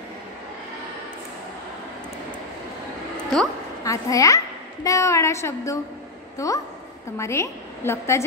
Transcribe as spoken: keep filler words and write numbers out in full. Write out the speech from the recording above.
તો આ થયા ડવાળા શબ્દો. તો તમારે લખતા.